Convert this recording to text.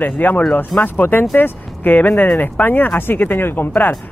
Digamos los más potentes que venden en España, así que he tenido que comprar.